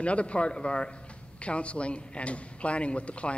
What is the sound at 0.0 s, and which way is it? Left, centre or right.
A man's voice, left.